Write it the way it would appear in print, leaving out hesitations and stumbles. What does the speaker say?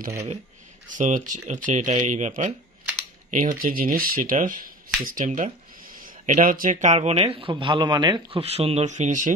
হবে। সো হচ্ছে এটা এই ব্যাপার, এই হচ্ছে জিনিস, সেটার সিস্টেমটা। এটা হচ্ছে কার্বনের, খুব ভালো মানের, খুব সুন্দর ফিনিশিং।